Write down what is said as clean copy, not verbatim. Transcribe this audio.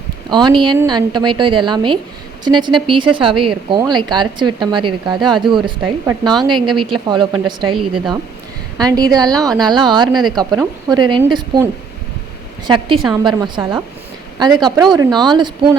Onion and tomato இது எல்லாமே சின்ன சின்ன பீசஸாகவே இருக்கும். லைக் அரைச்சி விட்ட மாதிரி இருக்காது. அது ஒரு ஸ்டைல். பட் நாங்கள் எங்கள் வீட்டில் ஃபாலோ பண்ணுற ஸ்டைல் இதுதான். அண்ட் இதெல்லாம் நல்லா ஆறுனதுக்கப்புறம் ஒரு 2 ஸ்பூன் சக்தி சாம்பார் மசாலா, அதுக்கப்புறம் ஒரு 4 ஸ்பூன்.